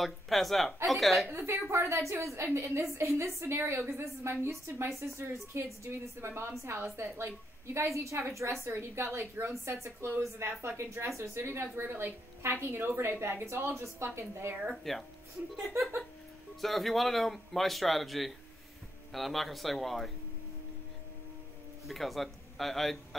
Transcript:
Like pass out. I think the favorite part of that too is in this scenario, because this is, I'm used to my sister's kids doing this at my mom's house, that like you guys each have a dresser and you've got like your own sets of clothes in that fucking dresser, so you don't even have to worry about like packing an overnight bag. It's all just fucking there. Yeah. So if you want to know my strategy, and I'm not going to say why, because I